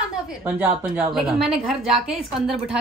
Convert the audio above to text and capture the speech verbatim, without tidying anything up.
पंजाब पंजाब वाला। लेकिन मैंने घर जाके इसको अंदर बिठा।